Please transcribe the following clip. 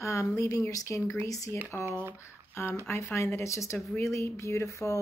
leaving your skin greasy at all. I find that it's just a really beautiful